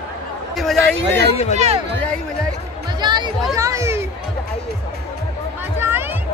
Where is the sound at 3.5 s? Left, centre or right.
Centre.